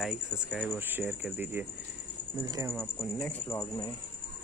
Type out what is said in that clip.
Like, subscribe और share कर दीजिए। मिलते हैं हम आपको नेक्स्ट व्लॉग में।